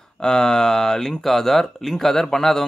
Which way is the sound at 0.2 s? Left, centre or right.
Left.